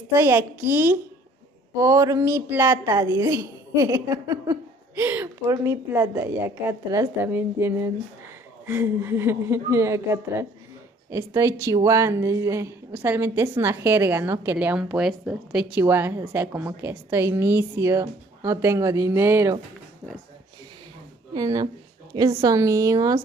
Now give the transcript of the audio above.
Estoy aquí por mi plata, dice. Por mi plata. Y acá atrás también tienen. Y acá atrás. Estoy chihuán, dice. Usualmente es una jerga, ¿no? Que le han puesto. Estoy chihuán, o sea, como que estoy misio, no tengo dinero. Pues, bueno, esos son míos.